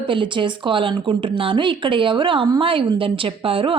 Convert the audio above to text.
పెళ్లి చేసుకోవాలనుకుంటున్నాను. ఇక్కడ ఎవరో అమ్మాయి ఉందని చెప్పారు.